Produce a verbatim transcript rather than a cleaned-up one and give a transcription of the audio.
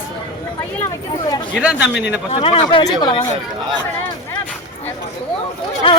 இதான் தம்பி, நீ ஃபர்ஸ்ட். வாங்க, போய் வச்சுட்டு போலாம், வாங்க. ஆ.